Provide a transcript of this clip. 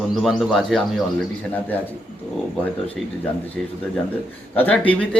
বন্ধু বান্ধব আছে, আমি অলরেডি সেনাতে আছি, তো হয়তো সেইটা জানতে, সেই সূত্রে জানতে। তাছাড়া টিভিতে।